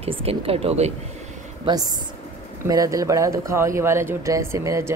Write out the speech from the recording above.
Skin cut हो गई। बस मेरा दिल बड़ा दुखा। और ये वाला जो ड्रेस है मेरा।